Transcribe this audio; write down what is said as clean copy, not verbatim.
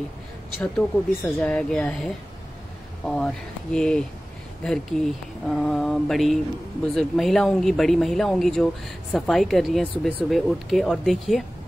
छतों को भी सजाया गया है। और ये घर की बड़ी बुजुर्ग महिला होंगी, बड़ी महिला होंगी जो सफाई कर रही हैं सुबह सुबह उठ के। और देखिए।